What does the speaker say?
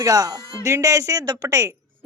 దిండేసి దుప్పటి.